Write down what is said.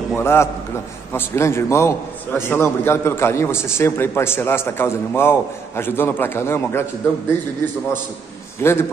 Morato, nosso grande irmão. Marcelão, obrigado pelo carinho, você sempre aí parceiraço da causa animal, ajudando pra caramba, gratidão desde o início do nosso grande